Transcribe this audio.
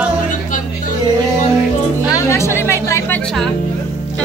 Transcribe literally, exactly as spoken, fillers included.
Um, actually, may tripod siya.